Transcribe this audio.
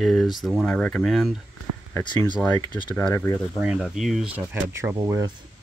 Is the one I recommend. It seems like just about every other brand I've used, I've had trouble with.